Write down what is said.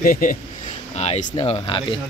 Ayos na, oh. Happy.